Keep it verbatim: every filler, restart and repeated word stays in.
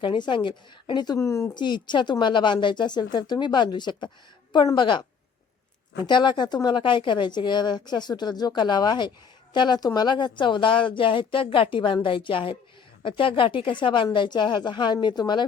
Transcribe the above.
ठिकाणी सांगेल आणि तुमची इच्छा तुम्हाला बांधायची असेल तर तुम्ही बांधू शकता. पण बघा, त्याला का तुम्हाला काय करायचे, रक्षासूत्र जो कलावा आहे त्याला तुम्हाला चौदा ज्या आहेत त्या गाठी बांधायच्या आहेत. त्या गाठी कशा बांधायच्या आहेत हा मी तुम्हाला.